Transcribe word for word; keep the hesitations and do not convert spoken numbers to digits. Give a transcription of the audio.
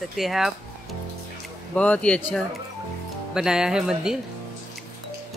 सकते हैं आप, बहुत ही अच्छा बनाया है मंदिर।